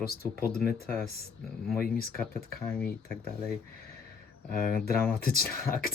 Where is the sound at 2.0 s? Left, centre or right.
Left.